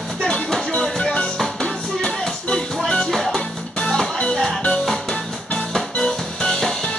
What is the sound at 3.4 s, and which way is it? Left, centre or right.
Music, centre.